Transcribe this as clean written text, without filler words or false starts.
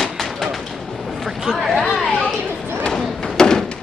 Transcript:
Freaking.